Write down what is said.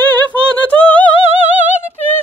Фонтан.